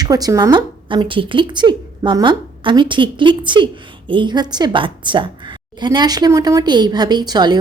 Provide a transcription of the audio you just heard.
করছে, মামা আমি ঠিক লিখছি, মামা আমি ঠিক লিখছি। এই হচ্ছে বাচ্চা। এখানে আসলে মোটামুটি এইভাবেই চলে।